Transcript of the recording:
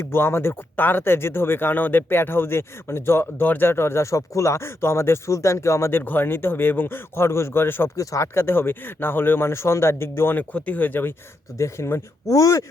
দেখবো আমাদের খুব তাড়াতাড়ি যেতে হবে, কারণ আমাদের প্যাট হাউসে মানে দরজা টরজা সব খোলা। তো আমাদের সুলতানকেও আমাদের ঘরে নিতে হবে এবং খরগোশ ঘরে সব কিছু আটকাতে হবে, না হলে মানে সন্ধ্যার দিক দিয়ে অনেক ক্ষতি হয়ে যাবে। তো দেখেন মানে ওই।